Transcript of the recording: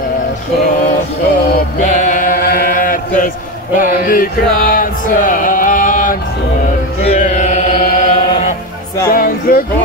Gebergtes van die kranse aangegee. Sounds.